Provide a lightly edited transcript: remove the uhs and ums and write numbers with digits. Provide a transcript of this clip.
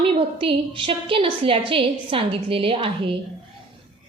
भक्ती शक्य नसल्याचे सांगितलेले आहे.